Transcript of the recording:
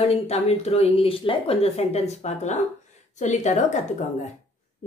Learning Tamil through இங்கிலீஷில் கொஞ்சம் sentence பார்க்கலாம், சொல்லித்தரோம், கற்றுக்கோங்க.